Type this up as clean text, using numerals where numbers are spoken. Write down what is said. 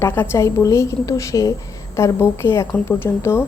টাকা চাই বলেই কিন্তু সে তার বউকে এখন পর্যন্ত।